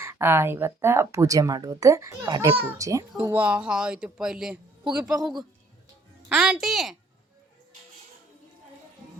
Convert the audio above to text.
ಇವತ್ತು ಪೂಜೆ ಮಾಡೋದು, ಪಾಡ್ಯ ಪೂಜೆ. ಹೂವ ಆಯ್ತಪ್ಪ ಇಲ್ಲಿ. ಹೋಗಿಪ್ಪ ಹೋಗು. ಹಾಂ ಆಂಟಿ.